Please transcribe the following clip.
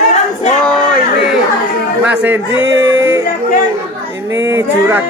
Oh, ini Mas Hendi. Ini juragan.